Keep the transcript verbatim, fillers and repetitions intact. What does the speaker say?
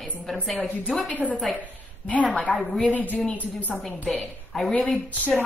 Amazing, but I'm saying like you do it because it's like, man, like I really do need to do something big. I really should have.